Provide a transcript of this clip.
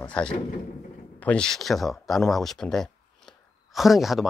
사실 번식시켜서 나눔하고 싶은데 하는 게 하도.